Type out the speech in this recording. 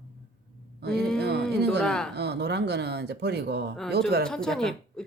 이런 노란. 거는, 노란 거는 이제 버리고 요것도 좀 천천히.